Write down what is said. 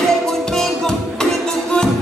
They would mingle with the good.